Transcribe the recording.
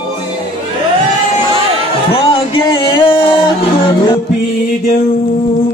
बगेको रोपिदेऊ।